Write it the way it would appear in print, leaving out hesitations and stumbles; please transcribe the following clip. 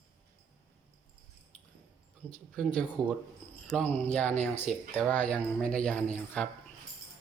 เพิ่งจะขูดร่องยาแนวเสร็จแต่ว่ายังไม่ได้ยาแนวครับ